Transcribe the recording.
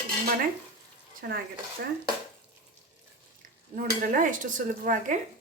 ತುಂಬಾ ಚೆನ್ನಾಗಿರುತ್ತೆ. ನೋಡಿದ್ರಲ್ಲ ಎಷ್ಟು ಸುಲಭವಾಗಿ.